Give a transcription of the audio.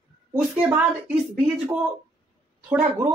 उसके बाद इस बीज को थोड़ा ग्रो।